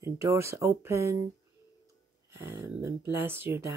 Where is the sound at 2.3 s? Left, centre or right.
Centre.